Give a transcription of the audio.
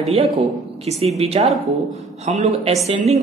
Idea को, किसी विचार को हम लोग असेंडिंग।